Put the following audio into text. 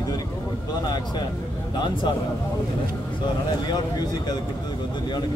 இது வரைக்கும் இப்போ தான் நான் ஆக்சுவலாக டான்ஸ் ஆடுறேன் படத்தில். ஸோ அதனால் லியான் மியூசிக் அது கொடுத்ததுக்கு வந்து லியானுக்கு.